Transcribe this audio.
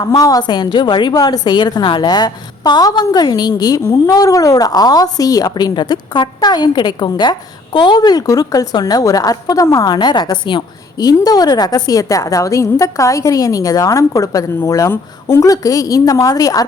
அமாவாசை அன்று வழிபாடு செய்யறதுனால பாவங்கள் நீங்கி முன்னோர்களோட ஆசி அப்படின்றது கட்டாயம் கிடைக்குங்க. கோவில் குருக்கள் சொன்ன ஒரு அற்புதமான ரகசியம். இந்த ஒரு ரகசியத்தை, அதாவது இந்த காய்கறியை நீங்கள் தானம் கொடுப்பதன் மூலம் உங்களுக்கு இந்த மாதிரி